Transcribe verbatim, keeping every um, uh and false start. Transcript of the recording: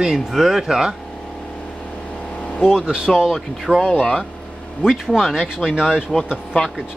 The inverter or the solar controller, which one actually knows what the fuck it's